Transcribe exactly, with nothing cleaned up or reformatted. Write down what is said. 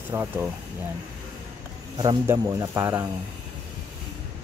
Throttle, yan. Ramdam mo na parang.